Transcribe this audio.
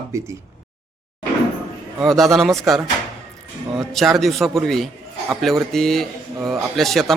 भीती. दादा नमस्कार. 4 दिवसापूर्वी आपल्यावरती आपल्या शेता.